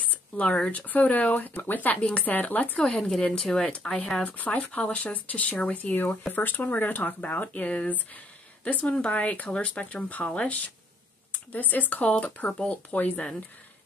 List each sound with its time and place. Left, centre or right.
0.1 s speech: left
2.8 s a woman's voice: centre; by 13.3 s left